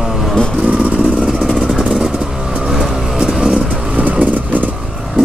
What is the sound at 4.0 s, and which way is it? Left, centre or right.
Vehicle, right.